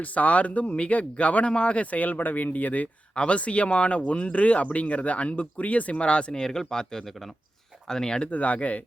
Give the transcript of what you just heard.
சார்ந்தும் மிக கவனமாக செயல்பட வேண்டியது அவசியமான ஒன்று அப்படிங்கிறத அன்புக்குரிய சிம்மராசினியர்கள் பார்த்து வந்துக்கிடணும். அதனை அடுத்ததாக